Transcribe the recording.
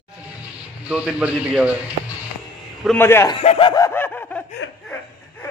2-3 बार जीत गया हुआ है, पूरा मजा।